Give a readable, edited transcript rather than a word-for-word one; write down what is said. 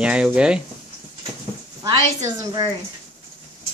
Nhai, ok. Ours doesn't burn.